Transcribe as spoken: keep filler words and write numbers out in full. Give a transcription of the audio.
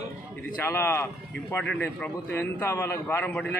ఇది చాలా ఇంపార్టెంట్. ప్రభుత్వం ఎంత వాళ్ళకు భారం పడినా.